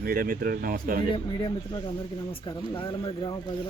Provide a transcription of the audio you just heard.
Media మిత్రులకు నమస్కారం. Media మిత్రులకు అందరికీ నమస్కారం. లాగలమర్రి గ్రామ ప్రజల.